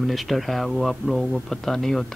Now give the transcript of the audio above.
Minister है वो आप लोगों को पता नहीं होता।